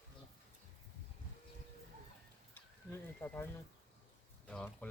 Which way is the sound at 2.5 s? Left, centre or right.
Centre.